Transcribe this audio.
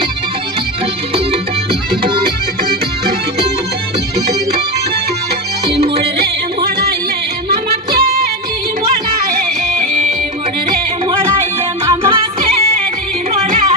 मोड़े मोड़ाये मामा केली मोड़ाये, मोड़े मोड़ाये मामा केली।